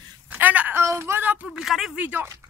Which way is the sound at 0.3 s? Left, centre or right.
Centre.